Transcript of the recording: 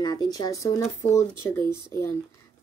Natin siya. So, na-fold siya, guys. Ayan.